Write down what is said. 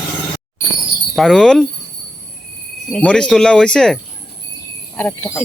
পারুল, মরিচ তোলা হয়েছে? আর একটা।